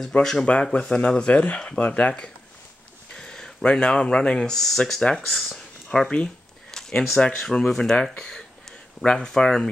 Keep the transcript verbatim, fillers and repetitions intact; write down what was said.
Brushing back with another vid about a deck. Right now I'm running six decks: Harpy, Insect Removing Deck, Rapid Fire.